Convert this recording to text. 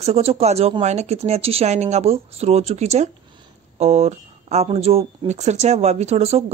सको छो काजू के मायने कितनी अच्छी शाइनिंग अब शुरू हो चुकी है और आपने जो मिक्सर है वह भी थोड़ा सो।